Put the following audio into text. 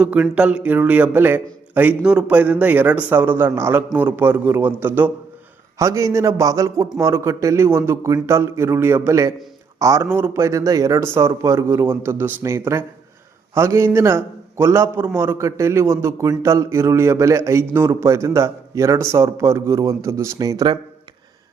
Quintal ಈರುಳ್ಳಿಯ ಬೆಲೆ 500 ರೂಪಾಯಿದಿಂದ 2400 ರೂಪಾಯಿವರೆಗೂ ಇರುವಂಥದ್ದು. ಹಾಗೆ ಇಂದಿನ ಬಾಗಲಕೋಟ್ ಮಾರುಕಟ್ಟೆಯಲ್ಲಿ ಒಂದು ಕ್ವಿಂಟಾಲ್ ಈರುಳ್ಳಿಯ ಬೆಲೆ 600 ರೂಪಾಯಿದಿಂದ 2000 ರೂಪಾಯಿವರೆಗೂ ಇರುವಂಥದ್ದು ಸ್ನೇಹಿತರೆ. ಹಾಗೆ ಇಂದಿನ ಕೊಲ್ಲಾಪುರ ಮಾರುಕಟ್ಟೆಯಲ್ಲಿ ಒಂದು ಕ್ವಿಂಟಾಲ್ ಈರುಳ್ಳಿಯ ಬೆಲೆ 500 ರೂಪಾಯಿದಿಂದ 2000 ರೂಪಾಯಿವರೆಗೂ ಇರುವಂಥದ್ದು ಸ್ನೇಹಿತರೆ.